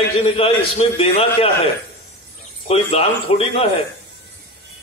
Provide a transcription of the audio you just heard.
जी ने कहा, इसमें देना क्या है, कोई दान थोड़ी ना है।